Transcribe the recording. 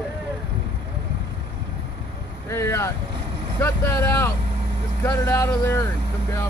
Hey, cut that out. Just cut it out of there and come down.